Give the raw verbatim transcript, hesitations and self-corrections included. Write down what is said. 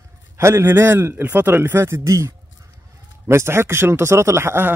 هل الهلال الفترة اللي فاتت دي ما يستحقش الانتصارات اللي حققها؟